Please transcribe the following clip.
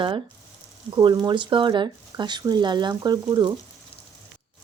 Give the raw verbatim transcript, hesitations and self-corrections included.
গোলমরিচ পাউডার, কাশ্মীরি লাল লঙ্কার গুঁড়ো।